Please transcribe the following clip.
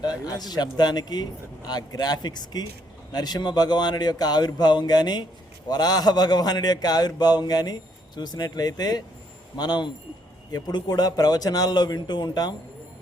ఆ శబ్దానికి, ఆ గ్రాఫిక్స్కి నరసింహ భగవానుడి యొక్క ఆవిర్భావం కానీ, వరాహ భగవానుడి యొక్క ఆవిర్భావం కానీ చూసినట్లయితే మనం ఎప్పుడు కూడా ప్రవచనాల్లో వింటూ ఉంటాం.